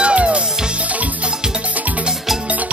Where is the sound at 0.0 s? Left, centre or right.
Right.